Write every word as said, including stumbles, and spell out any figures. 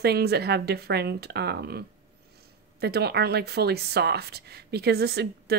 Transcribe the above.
Things that have different, um, that don't, aren't like fully soft, because this, the